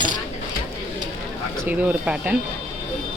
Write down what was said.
So இது ஒரு pattern.